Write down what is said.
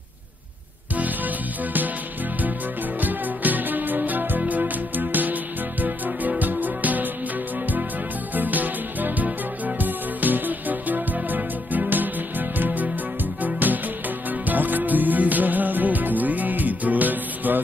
Naktī vēlu klīdu es pa.